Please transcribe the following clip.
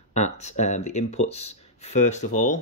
at the inputs first of all.